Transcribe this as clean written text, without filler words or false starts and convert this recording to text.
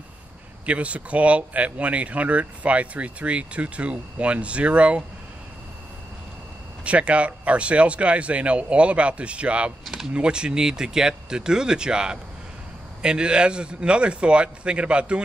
Give us a call at 1-800-533-2210. Check out our sales guys. They know all about this job, what you need to get to do the job. And as another thought, thinking about doing